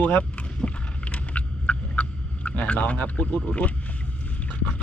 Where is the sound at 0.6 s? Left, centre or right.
Left.